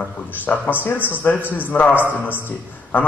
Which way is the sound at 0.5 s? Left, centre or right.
Left.